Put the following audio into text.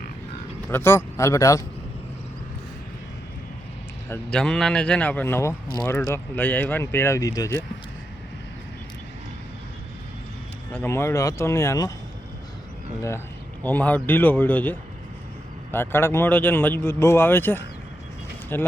તો હાલ બેટા હાલ. જમનાને છે ને આપણે નવો મોરડો લઈ આવ્યા ને પહેરાવી દીધો છે. નકર મોરડો હતો નહીં આનો, એટલે ઓમ હાવ ઢીલો પડ્યો છે. આ કડક મોરડો છે ને મજબૂત બહુ આવે છે. એટલે.